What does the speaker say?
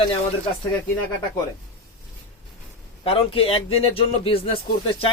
আমাদের কাছ থেকে কেনাকাটা করে, কারণ কি একদিনের জন্য বিজনেস করতে চাই।